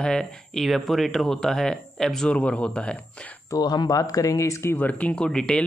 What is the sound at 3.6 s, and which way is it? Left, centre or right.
Speech, left.